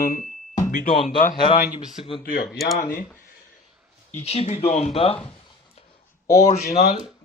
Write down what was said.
Bidonda herhangi bir sıkıntı yok. Yani iki bidonda orijinal.